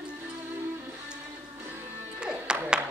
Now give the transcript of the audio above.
Good girl.